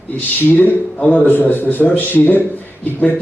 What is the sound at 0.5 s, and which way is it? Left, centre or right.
Speech, left.